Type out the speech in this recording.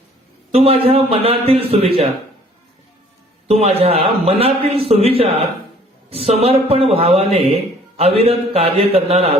तू माझ्या मनातील सुविचार, तू माझ्या मनातील सुविचार, समर्पण भावाने अविरत कार्य करणारा.